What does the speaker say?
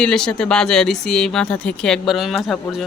সাথে বাজায় দিছি এই মাথা থেকে একবার ওই মাথা পর্যন্ত।